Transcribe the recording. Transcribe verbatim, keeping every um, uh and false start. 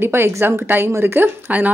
கண்டிப்பாக எக்ஸாமுக்கு டைம் இருக்குது. அதனால்.